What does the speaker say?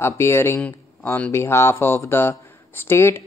Appearing on behalf of the state